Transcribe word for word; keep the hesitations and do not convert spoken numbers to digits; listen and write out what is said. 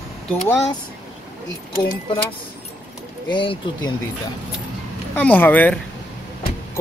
Tú vas y compras en tu tiendita. Vamos a ver.